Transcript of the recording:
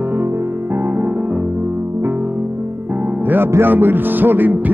E abbiamo il sole in pieno.